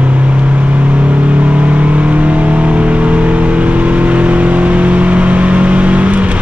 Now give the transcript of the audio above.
(no speech)